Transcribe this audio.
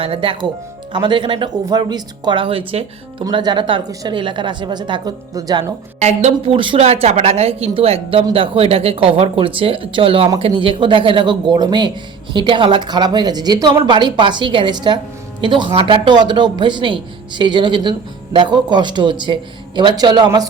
না। দেখো আমাদের এখানে একটা ওভারব্রিজ করা হয়েছে, তোমরা যারা তারকেশ্বর এলাকার আশেপাশে থাকো তো জানো, একদম পুরশুড়া আর চাপাডাঙ্গায় কিন্তু একদম দেখো এটাকে কভার করছে। চলো আমাকে নিজেকেও দেখায়। দেখো গরমে হেঁটে হালাত খারাপ হয়ে গেছে, যেহেতু আমার বাড়ির পাশেই গ্যারেজটা, কিন্তু হাঁটার তো অতটা অভ্যেস নেই, সেই জন্য কিন্তু দেখো কষ্ট হচ্ছে। এবার চলো আমার।